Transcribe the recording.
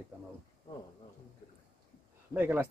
On ollut. On, kyllä. Meikäläistä.